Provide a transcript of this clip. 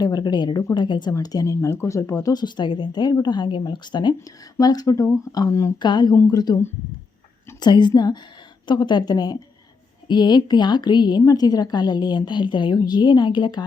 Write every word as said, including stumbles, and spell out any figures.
ಹೊರಗಡೆ ಎರಡೂ ಕೂಡ ಕೆಲಸ ಮಾಡ್ತೀಯ, ನೀನು ಮಲ್ಕೋ, ಸ್ವಲ್ಪ ಹೊತ್ತು ಸುಸ್ತಾಗಿದೆ ಅಂತ ಹೇಳ್ಬಿಟ್ಟು ಹಾಗೆ ಮಲಗಿಸ್ತಾನೆ. ಮಲಗಿಸ್ಬಿಟ್ಟು ಅವನು ಕಾಲು ಉಂಗುರದು ಸೈಜ್ನ ತೊಗೋತಾ ಇರ್ತಾನೆ. ಏಕೆ ಯಾಕ್ರಿ ಏನು ಮಾಡ್ತಿದ್ದೀರಾ ಕಾಲಲ್ಲಿ ಅಂತ ಹೇಳ್ತಾರೆ. ಅಯ್ಯೋ ಏನಾಗಿಲ್ಲ.